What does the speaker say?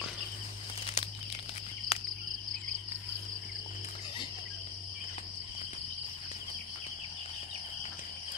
(no speech)